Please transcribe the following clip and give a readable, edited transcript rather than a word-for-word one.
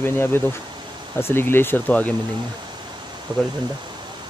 नहीं, अभी तो असली ग्लेशियर तो आगे मिलेंगे। पकड़ डंडा।